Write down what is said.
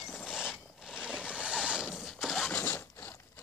(no speech)